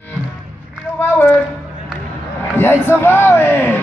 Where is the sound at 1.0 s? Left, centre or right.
Left.